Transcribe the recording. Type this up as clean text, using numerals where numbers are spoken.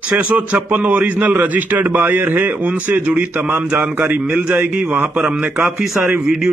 656 original registered buyer है, उनसे जुड़ी तमाम जानकारी मिल जाएगी। वहां पर हमने काफी सारे वीडियो।